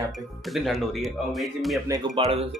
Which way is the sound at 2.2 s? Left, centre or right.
Right.